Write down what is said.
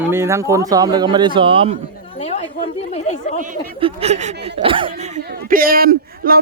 มีทั้งคนซ้อมแล้วก็ไม่ได้ซ้อม แล้วไอ้คนที่ไม่ได้ซ้อม พี่แอนเรา